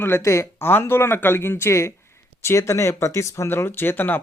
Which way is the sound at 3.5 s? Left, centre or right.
Left.